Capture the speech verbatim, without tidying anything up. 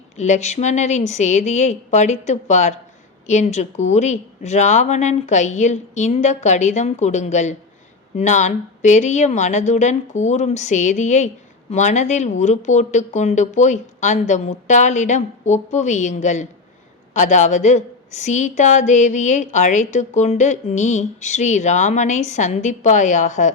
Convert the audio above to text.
லக்ஷ்மணரின் சேதியை படித்துப் பார் என்று கூறி ராவணன் கையில் இந்த கடிதம் கொடுங்கள். நான் பெரிய மனதுடன் கூறும் சேதியை மனதில் உருப்போட்டுக் கொண்டு போய் அந்த முட்டாளிடம் ஒப்புவியுங்கள். அதாவது சீதாதேவியை அழைத்து கொண்டு நீ ஸ்ரீராமனை சந்திப்பாயாக.